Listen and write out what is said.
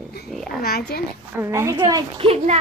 Yeah. Imagine. Imagine. I think I might kidnap.